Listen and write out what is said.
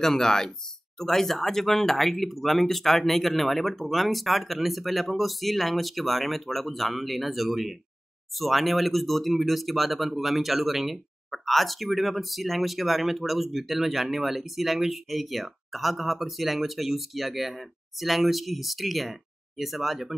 Welcome guys. तो guys आज अपन directly programming तो स्टार्ट नहीं करने वाले, but programming start करने से पहले अपन को सी लैंग्वेज के बारे में थोड़ा कुछ जान लेना जरूरी है। सो आने वाले कुछ 2-3 वीडियोस के बाद अपन प्रोग्रामिंग चालू करेंगे, बट आज की वीडियो में अपन सी लैंग्वेज के बारे में थोड़ा कुछ डिटेल में जानने वाले कि सी लैंग्वेज है क्या, कहाँ कहाँ पर सी लैंग्वेज का यूज़ किया गया है, सी लैंग्वेज की हिस्ट्री क्या है, ये सब आज अपन।